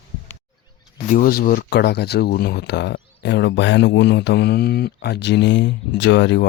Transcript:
दिवसभर कडाकाचं ऊन होता, एवढं भयानक ऊन होता म्हणून आजीने ज्वारी.